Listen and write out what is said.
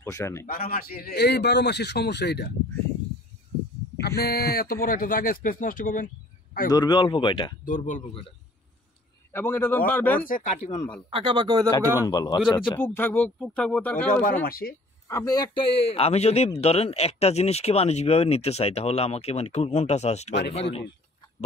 পোষায় নাই। এই 12 মাসের সমস্যা এটা। আপনি এত বড় একটা জায়গা স্পেস নষ্ট করবেন, ধরবে অল্প কয়টা, ধরবে অল্প কয়টা। এবং এটা যখন পারবেন কাটিমন ভালো, আঁকা বাঁকা হয়ে যাবে, কাটিমন ভালো। আচ্ছা, দুইটার ভিতরে পুক থাকবো, তার কারণ 12 মাসে। আপনি একটা আমি যদি ধরেন একটা জিনিসকে বাণিজ্যিকভাবে নিতে চাই তাহলে আমাকে মানে কোনটা সাজেস্ট করবেন?